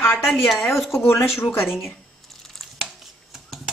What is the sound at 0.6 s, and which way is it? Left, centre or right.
Speech, centre.